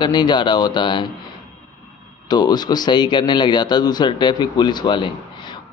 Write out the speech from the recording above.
नहीं जा रहा होता है तो उसको सही करने लग जाता है दूसरा ट्रैफिक पुलिस वाले।